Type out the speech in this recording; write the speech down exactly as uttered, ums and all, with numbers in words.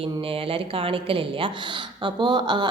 പിന്നെ എല്ലാവരും കാണിക്കലില്ല. അപ്പോൾ.